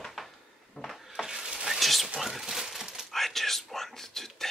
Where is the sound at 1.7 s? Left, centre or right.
Centre.